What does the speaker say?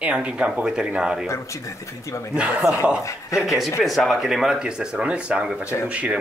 E anche in campo veterinario. Per uccidere definitivamente il No, perché si pensava che le malattie stessero nel sangue, facendo uscire.